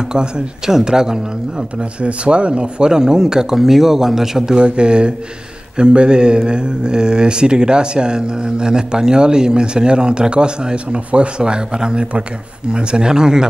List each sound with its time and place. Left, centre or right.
0.7 s speech: centre
1.8 s speech: right; by 4.6 s centre
4.6 s speech: right